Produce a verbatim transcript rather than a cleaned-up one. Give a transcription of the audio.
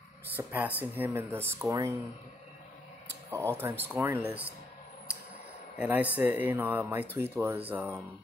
surpassing him in the scoring, all-time scoring list. And I said, you know, my tweet was, um,